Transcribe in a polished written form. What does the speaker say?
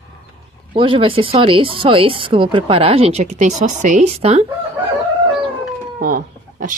Hoje vai ser só esses que eu vou preparar, gente. Aqui tem só 6, tá? Ó.